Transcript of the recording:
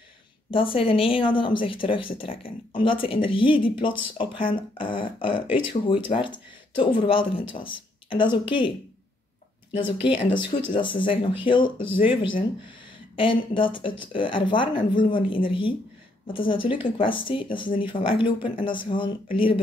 Dat zij de neiging hadden om zich terug te trekken. Omdat de energie die plots op hen uitgegooid werd, te overweldigend was. En dat is oké. Dat is oké en dat is goed dat ze zich nog heel zuiver zijn. En dat het ervaren en voelen van die energie. Maar het is natuurlijk een kwestie dat ze er niet van weglopen en dat ze gaan leren.